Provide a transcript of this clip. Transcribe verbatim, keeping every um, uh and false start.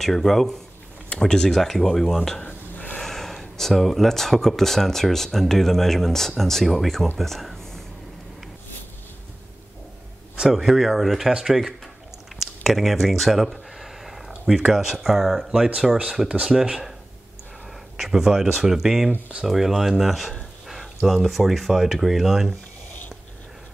Your grow, which is exactly what we want. So let's hook up the sensors and do the measurements and see what we come up with. So here we are with our test rig, getting everything set up. We've got our light source with the slit to provide us with a beam, so we align that along the forty-five degree line.